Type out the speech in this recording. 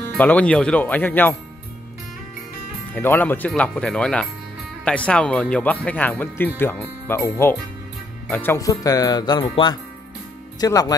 Và nó có nhiều chế độ đánh khác nhau. Thì đó là một chiếc lọc có thể nói là tại sao mà nhiều bác khách hàng vẫn tin tưởng và ủng hộ trong suốt thời gian vừa qua. Chiếc lọc này.